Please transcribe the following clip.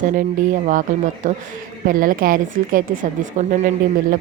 ఆ వాకలు మొత్తం పిల్లల క్యారేజీలకి అయితే సర్దేసుకుంటున్నానండి. మిల్ల.